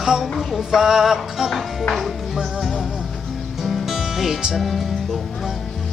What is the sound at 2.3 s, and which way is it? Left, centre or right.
Music, centre.